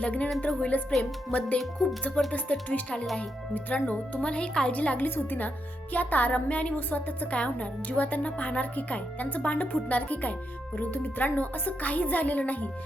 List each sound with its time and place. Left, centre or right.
0.0 s speech: left
1.8 s speech: centre
2.3 s speech: left
5.0 s a woman's voice: left